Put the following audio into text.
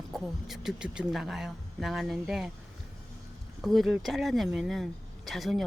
않고 쭉쭉쭉쭉 나가요. 나가는데 그거를 잘라내면은 자손이.